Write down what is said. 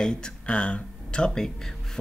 A topic.